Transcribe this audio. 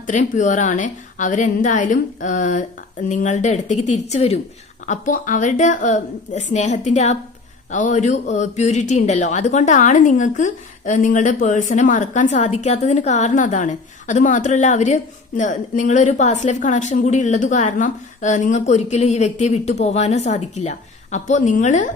അത്രയും പ്യുവറാണ്. അവരെന്തായാലും നിങ്ങളുടെ അടുത്തേക്ക് തിരിച്ചു വരും. അപ്പോൾ അവരുടെ സ്നേഹത്തിന്റെ ആ ഒരു പ്യൂരിറ്റി ഉണ്ടല്ലോ, അതുകൊണ്ടാണ് നിങ്ങൾക്ക് നിങ്ങളുടെ പേഴ്സണെ മറക്കാൻ സാധിക്കാത്തതിന് കാരണം അതാണ്. അത് മാത്രമല്ല, അവര് നിങ്ങളൊരു past life connection കൂടി ഉള്ളത് കാരണം നിങ്ങൾക്ക് ഒരിക്കലും ഈ വ്യക്തിയെ വിട്ടു പോവാനോ സാധിക്കില്ല. അപ്പോൾ നിങ്ങൾ